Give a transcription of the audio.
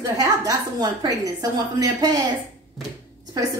Could have got someone pregnant, someone from their past. This person